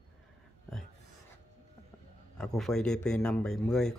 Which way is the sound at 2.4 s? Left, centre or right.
Centre.